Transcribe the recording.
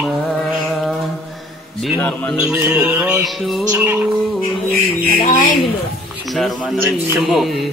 Bismillahirrahmanirrahim. Sembuh. Bismillahirrahmanirrahim. Sembuh.